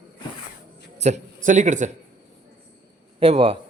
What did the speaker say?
चल चल इकडे चल. हे बाबा.